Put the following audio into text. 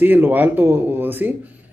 en lo alto o así.